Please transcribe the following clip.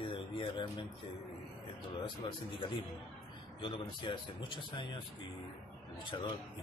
De hoy día realmente es dolorosa para el sindicalismo. Yo lo conocía hace muchos años y luchador.